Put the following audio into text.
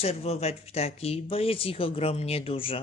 Obserwować ptaki, bo jest ich ogromnie dużo.